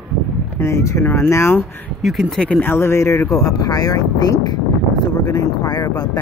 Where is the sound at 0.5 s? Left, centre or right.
Left.